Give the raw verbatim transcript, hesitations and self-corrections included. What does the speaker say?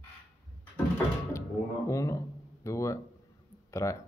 Uno, uno, due, tre.